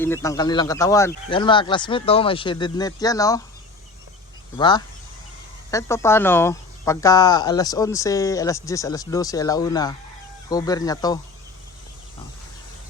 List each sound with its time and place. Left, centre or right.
0.0 s speech: centre
4.5 s speech: centre